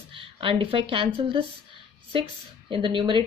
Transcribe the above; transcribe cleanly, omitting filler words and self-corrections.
And if I cancel this 6 in the numerator